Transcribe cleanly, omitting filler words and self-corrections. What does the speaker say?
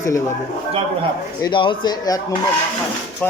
চলে যাবে। জয়পুরহাট। এটা হচ্ছে 1 নম্বর।